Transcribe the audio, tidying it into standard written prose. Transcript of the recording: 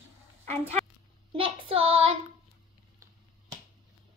And next one.